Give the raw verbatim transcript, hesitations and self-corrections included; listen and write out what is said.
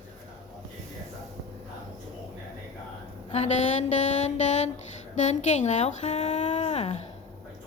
อ่ะเดินเดินเดิน เดินเก่งแล้วค่ะ